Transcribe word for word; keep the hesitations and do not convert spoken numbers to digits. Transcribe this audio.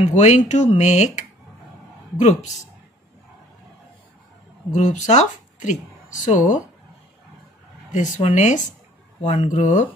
I'm going to make groups, groups of three. So this one is one group.